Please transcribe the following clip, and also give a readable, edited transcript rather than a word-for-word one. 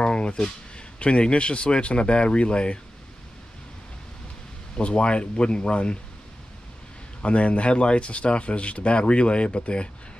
Wrong with it. Between the ignition switch and a bad relay was why it wouldn't run. And then the headlights and stuff, it was just a bad relay, but the